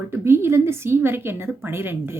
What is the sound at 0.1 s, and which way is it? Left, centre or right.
A woman's voice, right.